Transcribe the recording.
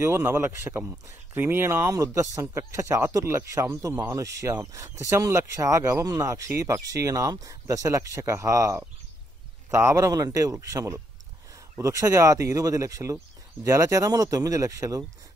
నవలక్షకం క్రిమీణాం రుద్రసంకక్ష చాతుర్లక్షాం తు మానుష్యాం త్రిశం లక్షా గవం నాక్షి పక్షీణాం దశలక్షకః. తావరములంటే వృక్షములు. వృక్షజాతి 20 లక్షలు, జలచరములు 9 లక్షలు,